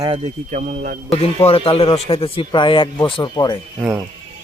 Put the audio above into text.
হ্যাঁ, দেখি কেমন লাগবে। দিন পরে তালের রস খাইতেছি, প্রায় 1 বছর পরে। হ্যাঁ।